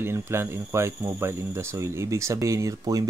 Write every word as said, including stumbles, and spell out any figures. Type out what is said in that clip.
In plant and quite mobile in the soil. Ibig sabihin, ito po yung